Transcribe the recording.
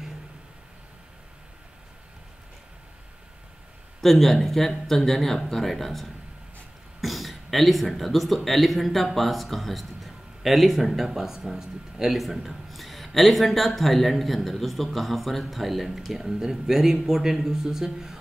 Tanzania. क्या है? Tanzania आपका राइट आंसर है। एलिफेंटा दोस्तों, एलिफेंटा पास कहाँ स्थित है? एलिफेंटा पास कहाँ स्थित है? एलिफेंटा, एलिफेंटा थाईलैंड के अंदर है दोस्तों। कहाँ पर है? थाईलैंड के अंदर है। Very important question है।